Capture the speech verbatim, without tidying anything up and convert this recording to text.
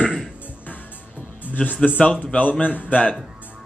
Just the self-development that